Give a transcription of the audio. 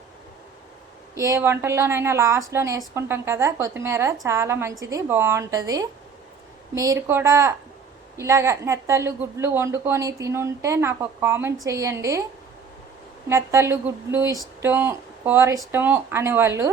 ఏ వంటల్లోనైనా లాస్ట్లో వేసుకుంటాం కదా కొత్తిమీర, చాలా మంచిది, బాగుంటుంది. మీరు కూడా ఇలాగ నెత్తళ్ళు గుడ్లు వండుకొని తినుంటే నాకు ఒక కామెంట్ చేయండి. నెత్తళ్ళు గుడ్లు ఇష్టం, కూర ఇష్టం అనేవాళ్ళు.